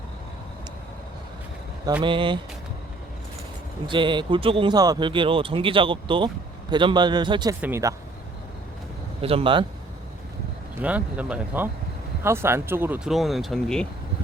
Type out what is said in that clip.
그 다음에 이제 골조공사와 별개로 전기 작업도 배전반을 설치했습니다. 배전반 보시면 배전반에서 하우스 안쪽으로 들어오는 전기.